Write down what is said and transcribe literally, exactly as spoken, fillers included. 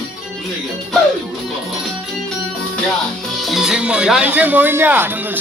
우리에게 야, 인생 뭐 야, 인생 뭐 있냐?